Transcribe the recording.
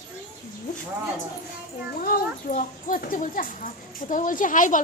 Blog করছে, বলছে প্রথমে বলছে হাই বল।